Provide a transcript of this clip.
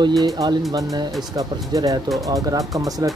तो ये all in one इसका प्रोसीजर है। तो अगर आपका मसला।